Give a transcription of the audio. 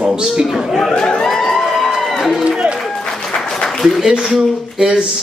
From speaking. The issue is